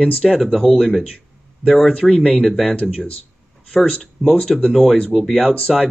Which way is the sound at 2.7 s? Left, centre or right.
Left.